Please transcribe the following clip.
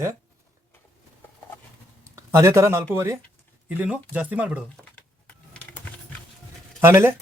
ಅದೇ ಥರ 4.5 ಇಲ್ಲಿನೂ ಜಾಸ್ತಿ ಮಾಡಿಬಿಡೋದು. ಆಮೇಲೆ.